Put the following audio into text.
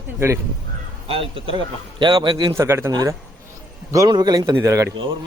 ಹೇಳಿ. ಯಾಕೆ ಹೆಂಗೆ ಸರ್ ಗಾಡಿ ತಂದಿದ್ದೀರಾ? ಗೌರ್ಮೆಂಟ್ ವೆಹಿಕಲ್ ಹೆಂಗೆ ತಂದಿದ್ದೀರಾ ಗಾಡಿ?